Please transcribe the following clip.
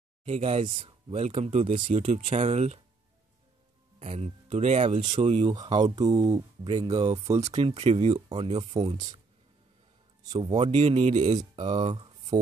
Hey guys, welcome to this YouTube channel, and today I will show you how to bring a full screen preview on your phones. So what do you need is a phone.